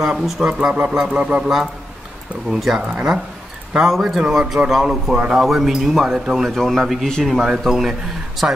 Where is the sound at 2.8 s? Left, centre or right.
Centre.